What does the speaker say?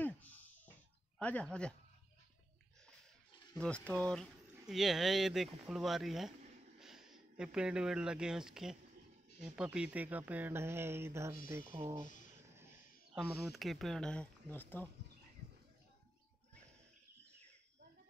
आजा आजा दोस्तों। और ये है, ये देखो फुलवारी है, ये पेड़ वेड़ लगे हैं उसके, ये पपीते का पेड़ है, इधर देखो अमरूद के पेड़ हैं दोस्तों।